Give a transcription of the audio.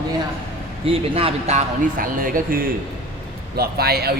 นี่ฮะที่เป็นหน้าเป็นตาของนิสสันเลยก็คือ หลอดไฟ